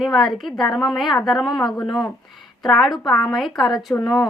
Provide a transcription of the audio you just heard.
వారికి ధర్మమే అధర్మమగును. త్రాడు పామై కరచును.